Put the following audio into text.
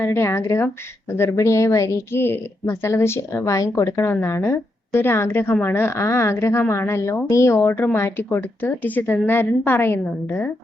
ആഗ്രഹം ഗർഭിണിയായ ഭാര്യയ്ക്ക് മസാല ദോശ വാങ്ങിക്കൊടുക്കണമെന്നാണ്. ഇതൊരു ആഗ്രഹമാണ്. ആ ആഗ്രഹമാണല്ലോ നീ ഓർഡർ മാറ്റി കൊടുത്ത് എത്തിച്ചു തന്ന അരുൺ പറയുന്നുണ്ട്.